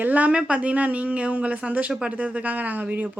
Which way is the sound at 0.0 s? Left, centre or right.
Right.